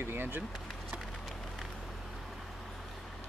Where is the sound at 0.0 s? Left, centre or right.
Right.